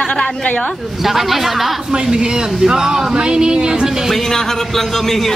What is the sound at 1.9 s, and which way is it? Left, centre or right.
Speech, right.